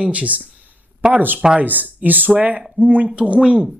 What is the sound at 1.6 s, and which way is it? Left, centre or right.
Speech, right.